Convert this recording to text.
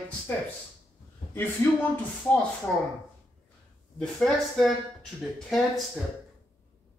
Steps. If you want to force from the first step to the third step,